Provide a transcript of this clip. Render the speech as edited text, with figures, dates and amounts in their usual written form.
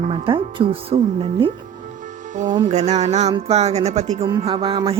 అనమాట. చూస్తూ ఉండండి. ఓం గణానాం త్వా గణపతిగుం హవామహే.